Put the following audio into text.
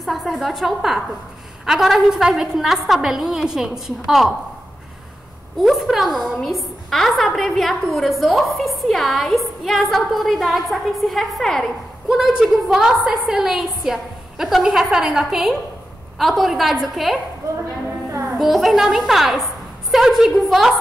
Sacerdote é o Papa. Agora a gente vai ver que nas tabelinhas, gente, ó, os pronomes, as abreviaturas oficiais e as autoridades a quem se referem. Quando eu digo Vossa Excelência, eu estou me referindo a quem? Autoridades o quê? Governamentais. Governamentais. Se eu digo Vossa